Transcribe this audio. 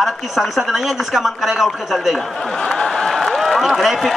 भारत की संसद नहीं है जिसका मन करेगा उठ के चल देगा। ये ग्राफिक।